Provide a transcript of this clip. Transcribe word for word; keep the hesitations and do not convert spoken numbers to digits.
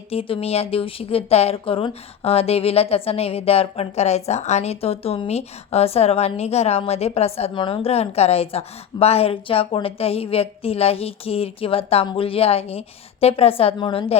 ती तुम्ही या दिवशी तयार करून देवीला त्याचा नैवेद्य अर्पण करायचा आणि तो तुम्ही सर्वांनी घरामध्ये प्रसाद म्हणून ग्रहण करायचा. बाहेरच्या कोणत्याही व्यक्तीला ही खीर किंवा तांबूल जे आहे ते प्रसाद म्हणून द्यायचे.